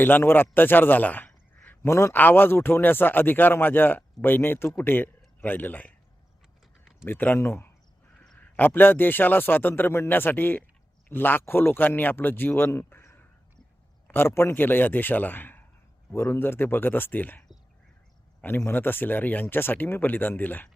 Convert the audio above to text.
महिलांवर अत्याचार झाला म्हणून आवाज उठवण्याचा अधिकार माझ्या बहिणी तू कुठे राहिलेला आहे? मित्रांनो, आपल्या देशाला स्वातंत्र्य मिळण्यासाठी लाखो लोकांनी आपलं जीवन अर्पण केलं या देशाला. वरून जर ते बघत असतील आणि म्हणत असतील, अरे यांच्यासाठी मी बलिदान दिलं.